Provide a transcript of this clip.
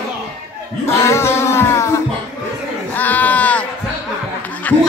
You right here telling who Tupac. Who